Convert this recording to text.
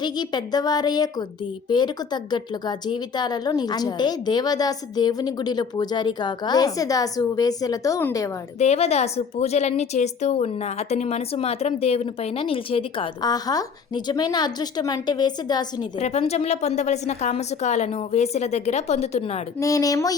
పెరిగి పెద్దవారయ్యే కొద్దీ పేరుకు తగ్గట్లుగా జీవితాలలో నిలిచారు. అంటే దేవదాసు దేవుని గుడిలో పూజారి కాగా వేశ్యదాసు వేశ్యలతో ఉండేవాడు. దేవదాసు పూజలన్నీ చేస్తూ ఉన్న అతని మనసు మాత్రం దేవుని పైన నిలిచేది కాదు. ఆహా, నిజమైన అదృష్టం అంటే వేశ్యదాసునిదే. ప్రపంచంలో పొందవలసిన కామసుఖాలను వేశ్యల దగ్గర పొందుతున్నాడు. నేనేమో.